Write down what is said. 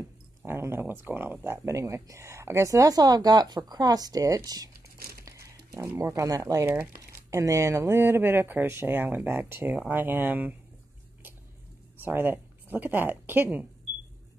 I don't know what's going on with that, but anyway. Okay, so that's all I've got for cross stitch. I'll work on that later. And then a little bit of crochet I went back to. I am sorry that, look at that kitten.